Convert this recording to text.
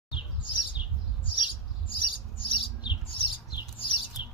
(no speech)